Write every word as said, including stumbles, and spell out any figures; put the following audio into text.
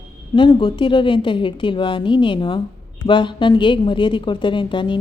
ನನಗೆ ಗೊತ್ತಿರೋರೆ ಅಂತ ಹೇಳ್ತಿಲ್ವಾ? ನೀನೇನು ಬಾ, ನನಗೆ ಹೇಗೆ ಮರ್ಯಾದೆ ಕೊಡ್ತಾರೆ ಅಂತ ನೀನು.